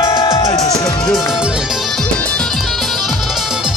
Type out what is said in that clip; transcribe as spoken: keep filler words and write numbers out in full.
Ajde, još jednom, ljubav.